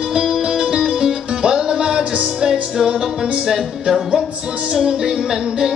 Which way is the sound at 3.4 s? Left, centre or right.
Centre.